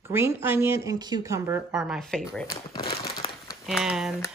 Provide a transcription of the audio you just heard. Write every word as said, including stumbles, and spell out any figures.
Green onion and cucumber are my favorite. And